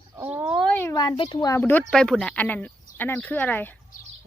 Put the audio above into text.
โอ้ยหวานไปทั่วดุดไปพุ่นน่ะอันนั้นคืออะไร?